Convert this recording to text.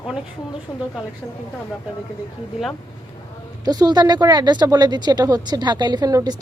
অনেক সুন্দর সুন্দর কালেকশন কিন্তু আমরা আপনাদেরকে দেখিয়ে দিলাম। তো সুলতান ডেকোরের অ্যাড্রেসটা বলে দিচ্ছি, এটা হচ্ছে ঢাকা এলিফ্যান্ট রোড।